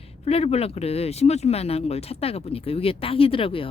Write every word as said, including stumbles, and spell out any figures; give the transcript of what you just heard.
플레르 블랑크를 심어줄 만한 걸 찾다가 보니까 이게 딱이더라고요.